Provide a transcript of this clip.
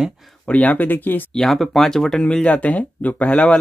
और यहाँ पे देखिए, यहाँ पे 5 बटन मिल जाते हैं। जो पहला वाला।